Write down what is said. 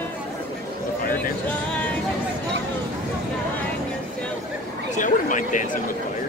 The fire dancers. See, I wouldn't mind dancing with fire.